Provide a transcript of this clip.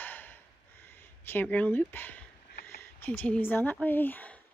Campground loop continues down that way.